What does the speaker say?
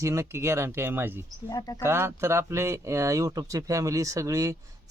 ही नक्की गॅरंटी आहे माझी. ती आता का तर आपले यूट्यूबची फॅमिली सगळी.